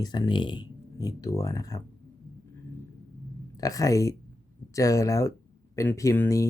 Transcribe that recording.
เสน่ห์ในตัวนะครับ ถ้าใคร เจอแล้วเป็นพิมพ์นี้